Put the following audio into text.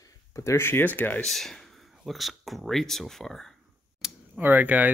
But there she is, guys. Looks great so far. All right, guys.